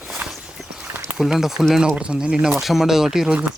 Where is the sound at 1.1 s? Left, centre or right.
Centre.